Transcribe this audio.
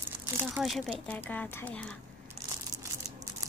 而家開出俾大家睇下。